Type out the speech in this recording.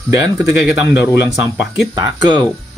Dan ketika kita mendaur ulang sampah kita ke